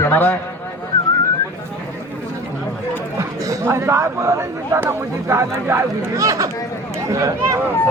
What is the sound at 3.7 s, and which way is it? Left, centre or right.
Speech, right.